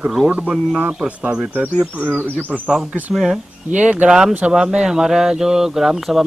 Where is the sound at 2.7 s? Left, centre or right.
Centre.